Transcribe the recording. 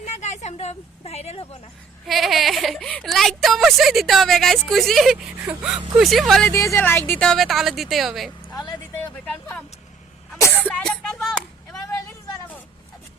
না গাইস, আমরা ভাইরাল হব না। হ্যাঁ, লাইক তো অবশ্যই দিতে হবে গাইস। খুশি খুশি বলে দিয়েছে লাইক দিতে হবে, তাহলে দিতেই হবে। তাহলে দিতেই হবে, কনফার্ম। আমাদের ডায়লগ কনফার্ম। এবার আমরা রিলস বানাবো।